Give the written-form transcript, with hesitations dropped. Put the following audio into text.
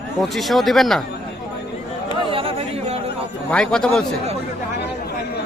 2500 দিবেন না? ভাই কত বলছে?